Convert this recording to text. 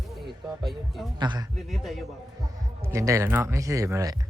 ต่อไปอยู่ติ นะคะ เรียนนี้แต่อยู่บ่ เล่นได้แล้วเนาะไม่ใช่เล่นมาเลย